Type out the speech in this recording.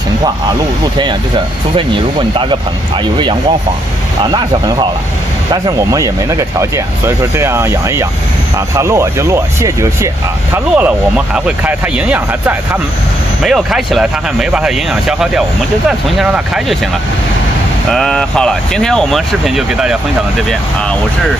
情况啊，露天养就是，除非你如果你搭个棚啊，有个阳光房啊，那是很好了。但是我们也没那个条件，所以说这样养一养啊，它落就落，谢就谢啊，它落了我们还会开，它营养还在，它没有开起来，它还没把它营养消耗掉，我们就再重新让它开就行了。好了，今天我们视频就给大家分享到这边啊，我是。